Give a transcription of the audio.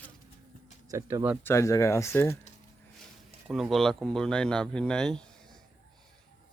চারটা বাট চার জায়গায় আছে, কোনো গলা কম্বল নাই, নাভি নাই।